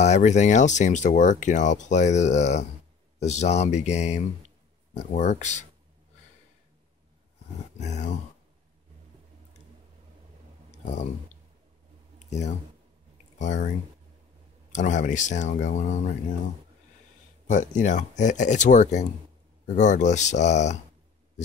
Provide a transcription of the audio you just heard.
Everything else seems to work. You know, I'll play the zombie game. That works. Now, you know, firing. I don't have any sound going on right now, but you know, it's working regardless.